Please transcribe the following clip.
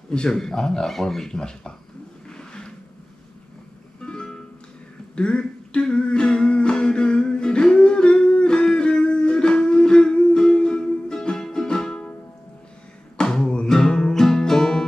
一緒です。あ、これも行きましょうか。ルルルルルルルルル。この。